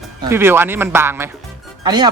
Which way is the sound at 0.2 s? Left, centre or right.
Centre.